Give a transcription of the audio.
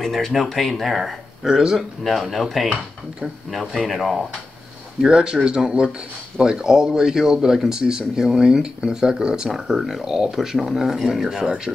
There's no pain there. There isn't? No, no pain. Okay. No pain at all. Your x-rays don't look like all the way healed, but I can see some healing, and the fact that that's not hurting at all pushing on that, and then your fracture.